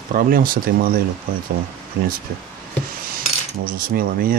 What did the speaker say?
Проблем с этой моделью, поэтому, в принципе, можно смело менять.